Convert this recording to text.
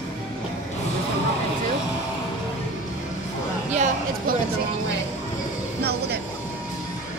Is this one broken too? Yeah, it's broken the wrong way. No, look at.